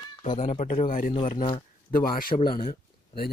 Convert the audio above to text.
പ്രധാനപ്പെട്ടൊരു കാര്യം എന്ന് പറഞ്ഞാൽ ഇത് വാഷബിളാണ്. അതായത്.